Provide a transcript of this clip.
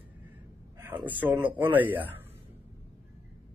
Waxaan u soo noqonayaa.